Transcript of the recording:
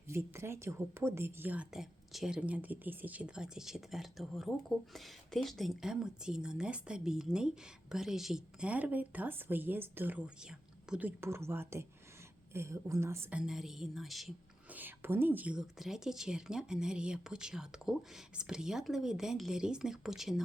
Від 3 по 9 червня 2024 року тиждень емоційно нестабільний, бережіть нерви та своє здоров'я. Будуть бурувати у нас енергії наші. Понеділок, 3 червня, енергія початку, сприятливий день для різних починань.